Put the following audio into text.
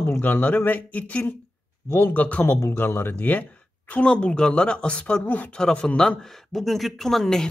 Bulgarları ve İtil Volga Kama Bulgarları diye. Tuna Bulgarları Asparuh tarafından bugünkü Tuna Nehri.